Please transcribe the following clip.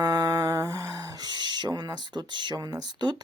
Що у нас тут? Що у нас тут?